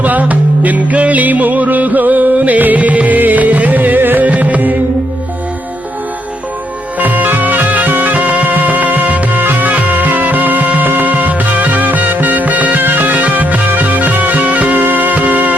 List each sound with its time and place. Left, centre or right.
0.0 s music: right
7.0 s music: right